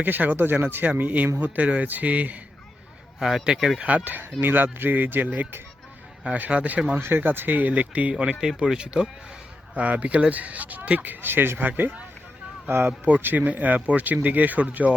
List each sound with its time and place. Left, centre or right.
0.0 s speech: right
3.2 s speech: centre
3.8 s speech: right
6.2 s speech: right
7.0 s speech: right
8.1 s speech: centre